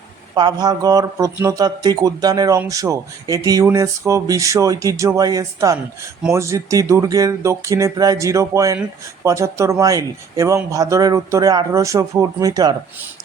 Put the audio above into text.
পাভাগড় প্রত্নতাত্ত্বিক উদ্যানের অংশ। এটি ইউনেস্কো বিশ্ব ঐতিহ্যবাহী স্থান। মসজিদটি দুর্গের দক্ষিণে প্রায় 0.75 মাইল এবং ভাদরের উত্তরে 1800 ফুট মিটার।